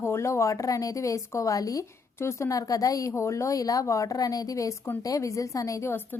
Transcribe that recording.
హోల్లో water అనేది వేసుకోవాలి. చూస్తున్నారు కదా, ఈ హోల్లో ఇలా వాటర్ అనేది వేసుకుంటే విజిల్స్ అనేది వస్తుంది.